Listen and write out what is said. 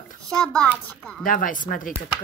Собачка. Давай смотреть.